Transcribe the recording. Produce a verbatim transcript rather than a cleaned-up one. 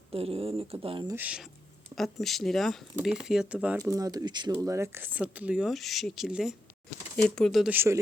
Ne kadarmış? altmış lira bir fiyatı var. Bunlar da üçlü olarak satılıyor. Şu şekilde. Evet, burada da şöyle.